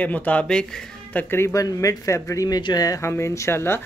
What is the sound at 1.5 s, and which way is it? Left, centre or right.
Speech, left.